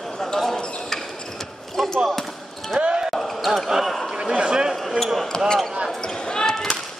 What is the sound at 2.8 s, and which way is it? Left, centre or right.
Basketball bounce, centre.